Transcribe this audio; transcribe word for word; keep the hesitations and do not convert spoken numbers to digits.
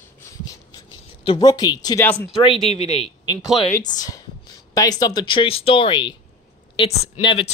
The Rookie two thousand three D V D includes, based off the true story, It's Never